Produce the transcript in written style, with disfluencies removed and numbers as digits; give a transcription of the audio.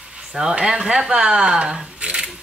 Salt and pepper.